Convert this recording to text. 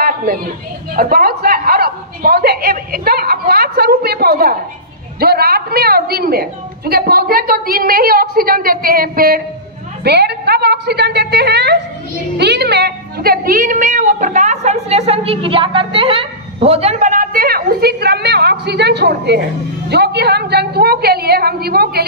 रात में भी। और बहुत सारे और पौधे एकदम अपवाद स्वरूप ये पौधा है जो रात में और दिन में, क्योंकि पौधे तो दिन में ही ऑक्सीजन देते हैं। पेड़ कब ऑक्सीजन देते हैं? दिन में, क्योंकि दिन में वो प्रकाश संश्लेषण की क्रिया करते हैं, भोजन बनाते हैं, उसी क्रम में ऑक्सीजन छोड़ते हैं, जो कि हम जंतुओं के लिए, हम जीवों के लिए।